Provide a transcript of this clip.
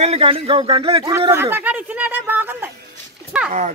గంటలు తెచ్చుకున్నారు. ఇచ్చినాడే బాగుంది.